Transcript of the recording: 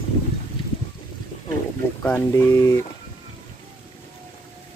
Oh, bukan di.